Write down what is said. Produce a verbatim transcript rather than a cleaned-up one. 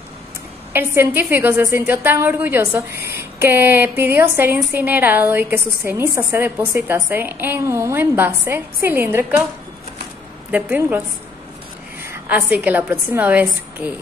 El científico se sintió tan orgulloso que pidió ser incinerado y que sus cenizas se depositasen en un envase cilíndrico de Pringles. Así que la próxima vez que